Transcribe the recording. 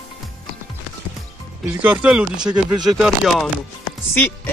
Il cartello dice che è vegetariano. Sì,